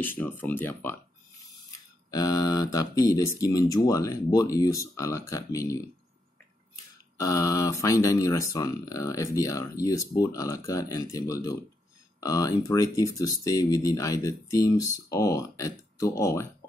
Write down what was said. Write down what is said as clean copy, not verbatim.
From their part. Tapi dari segi menjual, both use a la carte menu. Fine dining restaurant, FDR, use both a la carte and table d'hote. Imperative to stay within either themes or.